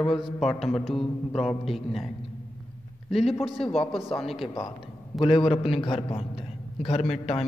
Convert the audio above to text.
Part number 2, Brobdingnag. Lilliput से वापस आने के बाद गुलिवर अपने घर पहुंचता है। घर में टाइम।